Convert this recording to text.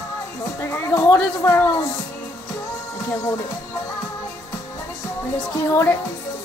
I don't think I can hold this for long. I can't hold it. I just can't hold it.